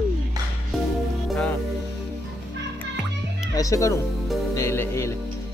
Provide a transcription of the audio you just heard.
हाँ। ऐसे करूं? ले ले, ये ले।